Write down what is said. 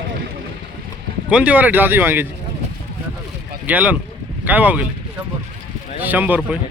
कोणती व्हरायटी दादी वांग्याची? गॅलन. काय भाव गेले? 100 रुपये.